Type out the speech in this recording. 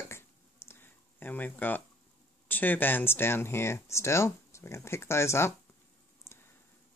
And we've got two bands down here still, so we're going to pick those up.